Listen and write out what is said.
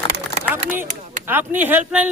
আপনি হেল্পলাইন।